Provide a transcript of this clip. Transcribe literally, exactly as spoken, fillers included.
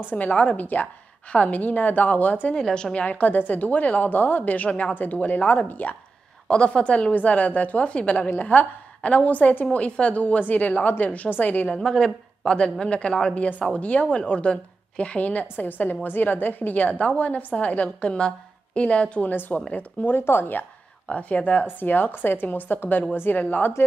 العربية، حاملين دعوات إلى جميع قادة الدول الأعضاء بجامعة الدول العربية. وأضافت الوزارة ذاتها في بلاغ لها أنه سيتم إيفاد وزير العدل الجزائري إلى المغرب بعد المملكة العربية السعودية والأردن، في حين سيسلم وزير الداخلية دعوة نفسها إلى القمة إلى تونس وموريتانيا. وفي هذا السياق سيتم استقبال وزير العدل.